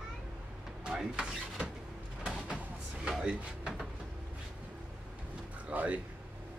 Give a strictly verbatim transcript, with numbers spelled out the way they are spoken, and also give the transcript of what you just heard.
Eins, zwei, drei.